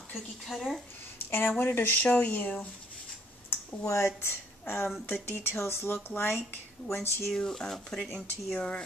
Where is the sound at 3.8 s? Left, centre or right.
Left.